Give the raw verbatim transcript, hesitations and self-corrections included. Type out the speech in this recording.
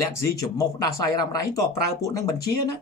កស៊ីច្រមុះផ្ដាសាយរ៉ាំរ៉ៃក៏ប្រើពួកហ្នឹងបញ្ជាណា។